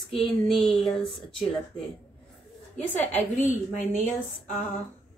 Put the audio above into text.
Skin, nails अच्छे लगते हैं। Yes, I agree, my nails are.